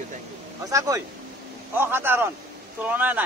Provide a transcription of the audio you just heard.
সঁচাকৈ অসাধাৰণ, তুলনাই নাই।